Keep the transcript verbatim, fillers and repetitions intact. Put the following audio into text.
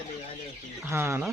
हां ना.